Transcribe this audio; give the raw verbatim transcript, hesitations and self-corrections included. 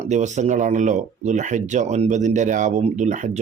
ദിവസങ്ങളാണല്ലോ ദുൽഹജ്ജ ഒൻപതിന്റെ രാവും ദുൽഹജ്ജ.